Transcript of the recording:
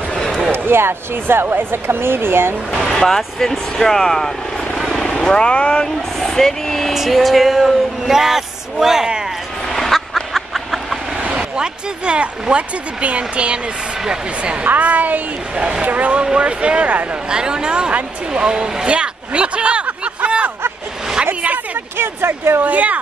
Cool. Yeah, she's a comedian. Boston Strong. Wrong city to mess with. What do the bandanas represent? Guerrilla warfare? I don't know. I don't know. I'm too old. Yeah, me too. Me too. I mean, I said the kids are doing. Yeah.